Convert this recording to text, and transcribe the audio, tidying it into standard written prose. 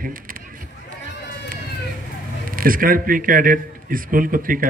Square pre cadet school কর্তৃক।